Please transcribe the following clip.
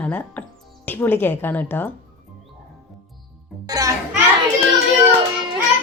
അടിപൊളി കേക്കാണ് കേട്ടോ.